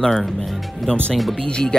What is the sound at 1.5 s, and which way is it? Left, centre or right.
Speech, left.